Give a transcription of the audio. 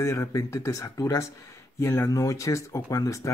De repente te saturas y en las noches o cuando estás